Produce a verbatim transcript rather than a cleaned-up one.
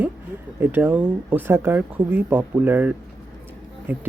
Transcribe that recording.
এটাও ওসাকার খুবই পপুলার একটি।